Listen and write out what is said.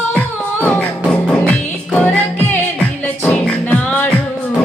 నీ కొరకే నిలచిన్నాడు.